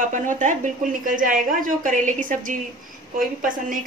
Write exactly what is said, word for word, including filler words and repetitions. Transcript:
अपन होता है बिल्कुल निकल जाएगा। जो करेले की सब्जी कोई भी पसंद नहीं।